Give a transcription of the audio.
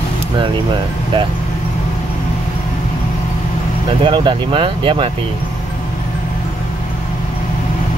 Nah, 5 udah. Nanti kalau udah 5 dia mati.